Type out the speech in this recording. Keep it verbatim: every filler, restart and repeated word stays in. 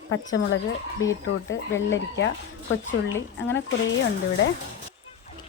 പച്ചമുളക്, ബീട്രൂട്ട്, വെള്ളരിക്ക, കൊച്ചുള്ളി, അങ്ങനെ കുറേ ഉണ്ട് ഇവിടെ.